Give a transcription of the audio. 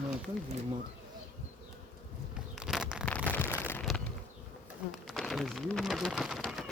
Та з'їв медок. Та з'їв медок.